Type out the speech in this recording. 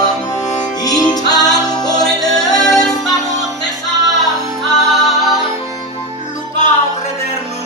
Intra lu core de sta notte santa, lu Padre Eternu